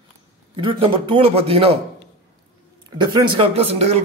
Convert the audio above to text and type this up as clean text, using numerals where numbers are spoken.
Unit number 2ல் பார்த்தீங்கன்னா difference calculus, integral.